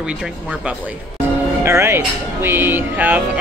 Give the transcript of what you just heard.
We drink more bubbly. All right, we have